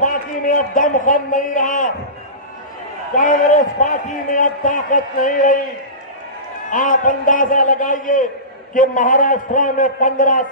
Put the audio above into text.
Party में अब दमखम नहीं रहा, कांग्रेस पार्टी में अब ताकत नहीं रही। आप अंदाजा लगाइए कि महाराष्ट्र में 15।